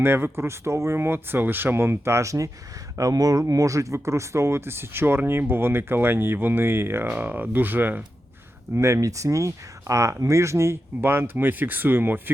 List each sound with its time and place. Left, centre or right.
0.0 s speech: right
3.0 s speech: right
7.1 s speech: right
8.7 s speech: right